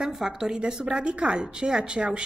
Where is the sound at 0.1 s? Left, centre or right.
Centre.